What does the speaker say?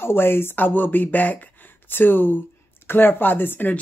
Always, I will be back to clarify this energy.